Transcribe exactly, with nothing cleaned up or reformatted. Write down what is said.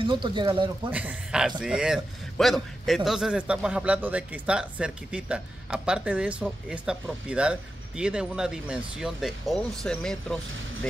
Minutos llega al aeropuerto. Así es. Bueno, entonces estamos hablando de que está cerquitita. Aparte de eso, esta propiedad tiene una dimensión de once metros de